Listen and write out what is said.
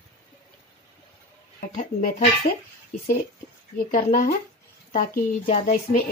Method से इसे ये करना है ताकि ज़्यादा इसमें।